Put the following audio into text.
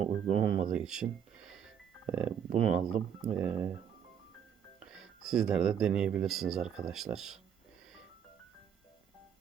Uygun olmadığı için bunu aldım. Sizler de deneyebilirsiniz arkadaşlar.